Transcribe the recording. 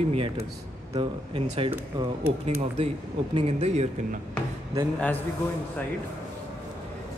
Meatus, the inside opening in the ear pinna. Then as we go inside,